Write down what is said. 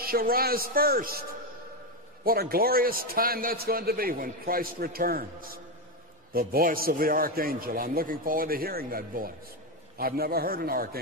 Shall rise first. What a glorious time that's going to be when Christ returns. The voice of the archangel. I'm looking forward to hearing that voice. I've never heard an archangel.